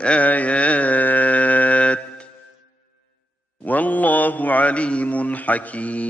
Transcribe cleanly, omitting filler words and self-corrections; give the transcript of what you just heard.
آيات ۗ وَاللَّهُ عَلِيمٌ حَكِيمٌ.